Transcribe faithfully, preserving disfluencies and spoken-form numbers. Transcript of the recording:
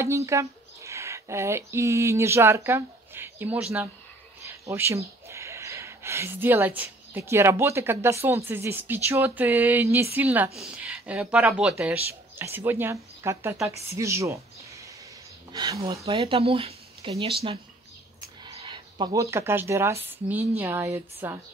Прохладненько и не жарко. И можно, в общем, сделать такие работы, когда солнце здесь печет, не сильно поработаешь. А сегодня как-то так свежо. Вот, поэтому, конечно, погодка каждый раз меняется.